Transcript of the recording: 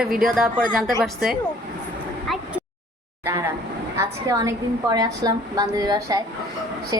Video দেওয়ার পরে জানতে পারছে। তারা আজকে অনেকদিন পরে আসলাম বান্ধবীর বাসায়। সে।